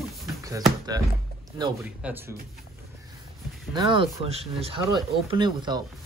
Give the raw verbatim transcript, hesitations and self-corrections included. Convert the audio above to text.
Who cares about that? Nobody. That's who. Now the question is, how do I open it without